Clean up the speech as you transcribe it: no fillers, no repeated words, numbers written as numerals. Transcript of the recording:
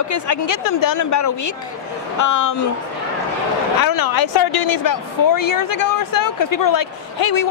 I can get them done in about a week. I don't know. I started doing these about 4 years ago or so because people were like, hey, we